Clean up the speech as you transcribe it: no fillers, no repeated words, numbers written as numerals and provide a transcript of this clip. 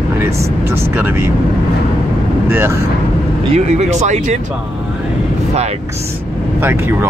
And it's just gonna be... Ugh. Are you excited? Fine. Thanks. Thank you, Rob.